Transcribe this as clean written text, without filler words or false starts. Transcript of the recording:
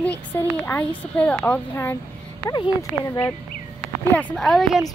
Meep City, I used to play that all the time. Not a huge fan of it. But yeah, some other games.